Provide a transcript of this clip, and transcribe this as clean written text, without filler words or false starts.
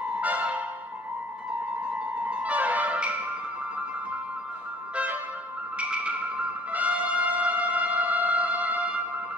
(no speech)